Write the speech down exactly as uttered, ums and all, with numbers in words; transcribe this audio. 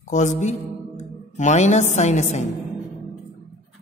Cos B minus sine A sine B.